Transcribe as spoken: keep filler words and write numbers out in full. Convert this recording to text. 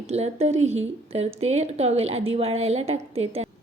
तरीही तर ते टॉवेल आधी वाळायला टाकते. त्या.